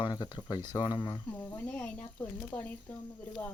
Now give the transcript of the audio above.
അവനൊക്കെ എത്ര പൈസ വേണമ്മ? മോനെ, അതിനാ പെണ്ണ് പണിയെടുക്കണമെന്ന് ഇവര്.